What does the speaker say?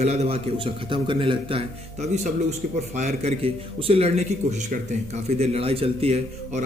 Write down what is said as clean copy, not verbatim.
गला दबा के उसे खत्म करने लगता है। तभी सब लोग उसके ऊपर फायर करके उसे लड़ने की कोशिश करते हैं। काफी देर लड़ाई चलती है और।